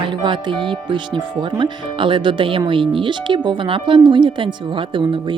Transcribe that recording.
Малювати її пишні форми, але додаємо їй ніжки, бо вона планує танцювати у новий.